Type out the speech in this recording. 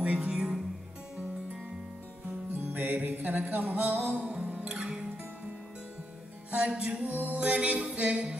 With you? Baby, can I come home with you? I'd do anything.